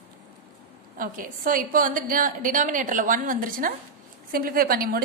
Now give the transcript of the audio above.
Okay, so இப்போ வந்து டினாமினேட்டரில் 1 வந்துருச்சுன்னா சிம்பிளிஃபை பண்ணி.